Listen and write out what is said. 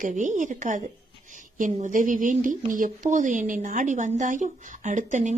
இருக்கவே இருக்காது. என் உதவி வேண்டி நீ எப்போது என்னை நாடி வந்தாயோ அடுத்த